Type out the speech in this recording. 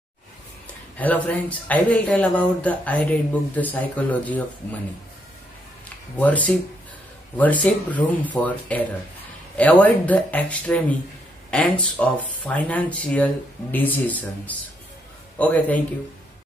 Hello friends, I will tell about the I read book The Psychology of Money. Worship room for error. Avoid the extreme ends of financial decisions. Okay, thank you.